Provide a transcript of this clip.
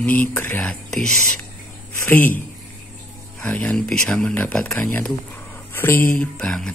Ini gratis, free. Kalian bisa mendapatkannya tuh free banget.